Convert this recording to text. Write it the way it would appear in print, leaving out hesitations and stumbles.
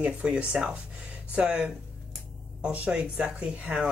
It for yourself. So I'll show you exactly how.